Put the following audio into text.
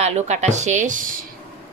আলু কাটা শেষ।